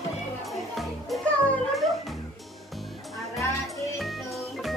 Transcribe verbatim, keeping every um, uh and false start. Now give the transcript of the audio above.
Ikaw, ano to? Ara, ito.